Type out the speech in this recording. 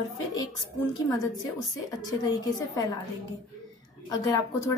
और फिर एक स्पून की मदद से उसे अच्छे तरीके से फैला देंगे। अगर आपको थोड़ा